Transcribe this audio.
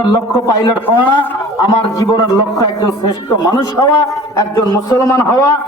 লক্ষ্য পাইলট হওয়া না, আমার জীবনের লক্ষ্য একজন শ্রেষ্ঠ মানুষ হওয়া, একজন মুসলমান হওয়া।